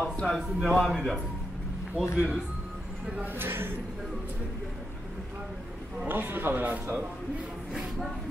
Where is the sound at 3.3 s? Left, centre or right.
Right.